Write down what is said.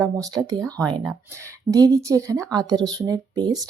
মশলা দেওয়া হয় না। দিয়ে দিচ্ছি এখানে আদা রসুনের পেস্ট।